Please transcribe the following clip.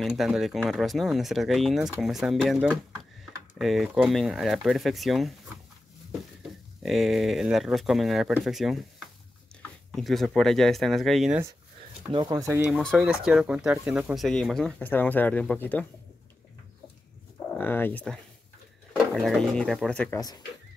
Alimentándole con arroz, ¿no? Nuestras gallinas, como están viendo, comen a la perfección. El arroz comen a la perfección. Incluso por allá están las gallinas. No conseguimos, hoy les quiero contar que no conseguimos, ¿no? Hasta vamos a darle un poquito. Ahí está. A la gallinita por ese caso.